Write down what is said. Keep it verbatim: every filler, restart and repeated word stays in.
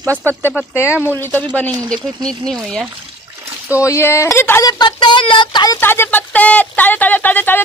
बस पत्ते पत्ते हैं, मूली तो अभी बनी नहीं, देखो इतनी इतनी हुई है। तो ये ताजे ताजे पत्ते लो, ताजे ताजे पत्ते, ताजे ताजे ताजे ताजे।